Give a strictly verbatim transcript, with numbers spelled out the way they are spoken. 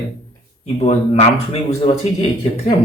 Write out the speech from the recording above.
কি নাম শুনেই বুঝতে পারছি যে এই ক্ষেত্রে।